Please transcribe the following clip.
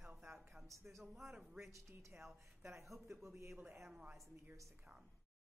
Health outcomes. So there's a lot of rich detail that I hope that we'll be able to analyze in the years to come.